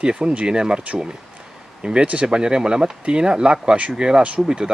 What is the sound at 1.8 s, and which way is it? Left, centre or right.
Speech, right.